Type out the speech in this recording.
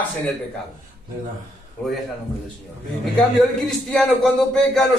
En el pecado. Verdad. Gloria sea el nombre del Señor. En cambio, el cristiano cuando peca no